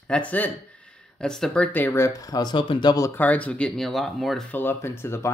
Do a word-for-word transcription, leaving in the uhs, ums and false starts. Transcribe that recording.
That's it. That's the birthday rip. I was hoping double the cards would get me a lot more to fill up into the